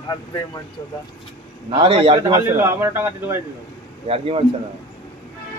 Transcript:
না রে, ইয়ার্কি মারছে না। আমার টাকা ঢুকাই দিল। ইয়ার্কি মারছে না।